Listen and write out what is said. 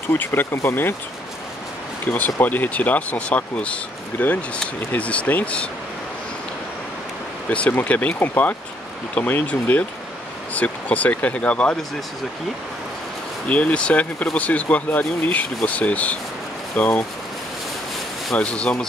Útil para acampamento, que você pode retirar, são sacos grandes e resistentes. Percebam que é bem compacto, do tamanho de um dedo. Você consegue carregar vários desses aqui. E eles servem para vocês guardarem o lixo de vocês. Então, nós usamos